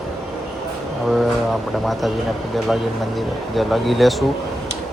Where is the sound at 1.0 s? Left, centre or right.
Centre.